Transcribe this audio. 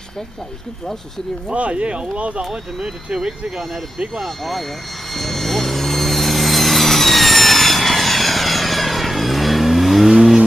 Spectator. It's good for us to sit here and watch. Oh yeah, well I went to Moonta 2 weeks ago and they had a big one up there. Oh yeah. Awesome.